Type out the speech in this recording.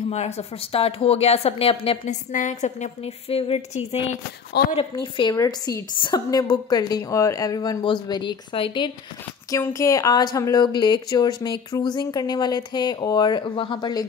हमारा सफ़र स्टार्ट हो गया। सबने अपने अपने स्नैक्स, अपने अपनी फेवरेट चीज़ें और अपनी फेवरेट सीट्स सबने बुक कर ली और everyone was very excited क्योंकि आज हम लोग लेक जॉर्ज में क्रूजिंग करने वाले थे और वहाँ पर लेक।